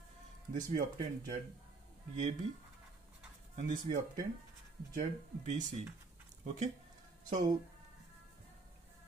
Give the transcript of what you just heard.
This we obtained ZAB and this we obtained ZBC. Okay, so